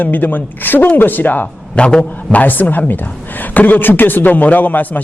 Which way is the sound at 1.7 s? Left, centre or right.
Centre.